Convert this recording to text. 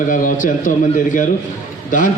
కావచ్చు, ఎంతోమంది ఎదిగారు. దాంట్లో.